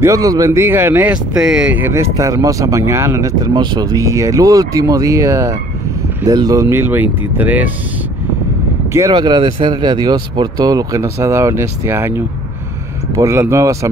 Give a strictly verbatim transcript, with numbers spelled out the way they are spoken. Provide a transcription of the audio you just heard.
Dios los bendiga en este, en esta hermosa mañana, en este hermoso día, el último día del dos mil veintitrés. Quiero agradecerle a Dios por todo lo que nos ha dado en este año, por las nuevas